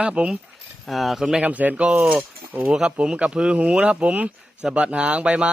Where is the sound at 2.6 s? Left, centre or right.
Centre.